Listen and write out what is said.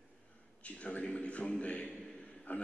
Ci troveremo di fronte a una